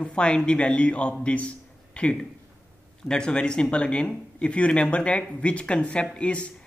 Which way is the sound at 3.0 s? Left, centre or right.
Centre.